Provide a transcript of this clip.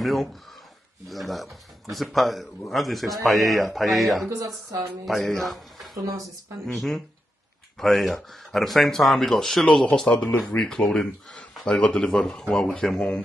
Meal. That is it? How do you say it's paella? Paella. Because that's how paella. Pronounced in Spanish. Paella. At the same time, we got shitloads of hostile delivery clothing that got delivered while we came home.